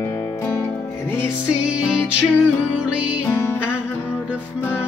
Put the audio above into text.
And is he truly out of my